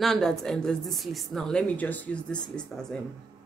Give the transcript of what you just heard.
Now that there's this list now, let me just use this list as